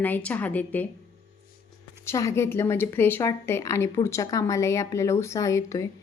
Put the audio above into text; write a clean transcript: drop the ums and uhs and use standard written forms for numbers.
नाही चहा देते. चहा घेतलं म्हणजे फ्रेश वाटतंय आणि पुढच्या कामालाही आपल्याला उत्साह येतोय.